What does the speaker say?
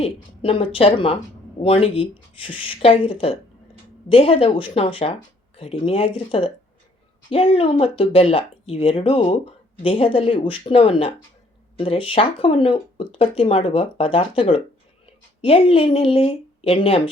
ನಮ್ಮ ಚರ್ಮ ಒಣಗಿ ಶುಷ್ಕ ಆಗಿರ್ತದೆ, ದೇಹದ ಉಷ್ಣಾಂಶ ಕಡಿಮೆಯಾಗಿರ್ತದೆ. ಎಳ್ಳು ಮತ್ತು ಬೆಲ್ಲ ಇವೆರಡೂ ದೇಹದಲ್ಲಿ ಉಷ್ಣವನ್ನು ಅಂದರೆ ಶಾಖವನ್ನು ಉತ್ಪತ್ತಿ ಮಾಡುವ ಪದಾರ್ಥಗಳು. ಎಳ್ಳಿನಲ್ಲಿ ಎಣ್ಣೆ ಅಂಶ.